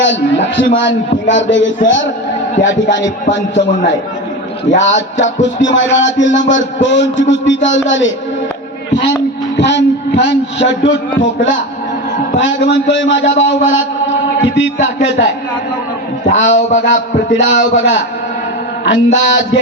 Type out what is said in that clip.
Laxman Bhingardeve sir त्या ठिकाणी पंच म्हणून आहे. या आजच्या कुस्ती मैदानातील नंबर 2 ची कुस्ती चालू झाली. खन खन खन शड्डू ठोकला. बॅग म्हणतोय माझ्या बाहुबलात किती ताकद आहे. डाव बघा, प्रतिडाव बघा, अंदाज.